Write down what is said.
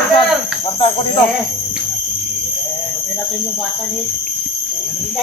Banta ko dito. Okay natin yung bata ni.